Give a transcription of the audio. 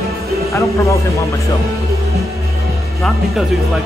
I don't promote him on my show. Not because he's like